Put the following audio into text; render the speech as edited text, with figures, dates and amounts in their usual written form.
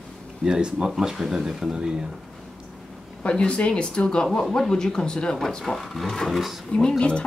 Yeah, it's much, much better, definitely. Yeah. But you're saying it's still got, what would you consider a white spot? Yeah, all this You mean these colour.